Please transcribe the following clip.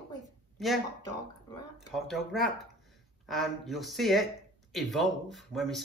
Yeah. Hot dog wrap. Hot dog wrap. And you'll see it evolve when we